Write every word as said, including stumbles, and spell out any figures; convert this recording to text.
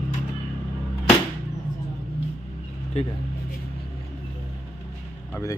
ठीक है। अभी देखिए।